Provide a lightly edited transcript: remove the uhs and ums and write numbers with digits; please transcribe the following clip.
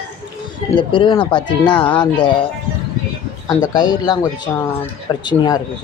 இந்த பிரிவினை பார்த்திங்கன்னா அந்த அந்த கயிறுலாம் கொஞ்சம் பிரச்சனையாக இருக்குது.